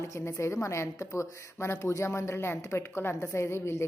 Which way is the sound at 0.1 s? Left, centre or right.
Left.